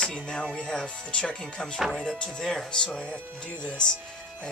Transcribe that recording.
See, now we have the checking comes right up to there, so I have to do this. I